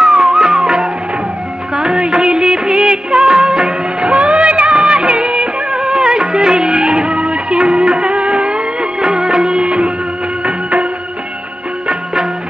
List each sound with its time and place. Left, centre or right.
0.0 s music: centre
1.8 s music of bollywood: right
10.4 s music: right